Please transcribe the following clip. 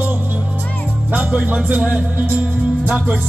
ना कोई मंजिल है, ना कोई।